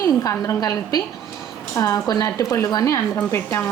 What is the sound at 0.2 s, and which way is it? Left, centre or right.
A woman's voice, left.